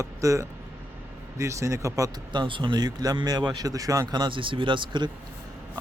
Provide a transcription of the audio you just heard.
Dirseğini kapattıktan sonra yüklenmeye başladı. Şu an kanal sesi biraz kırık.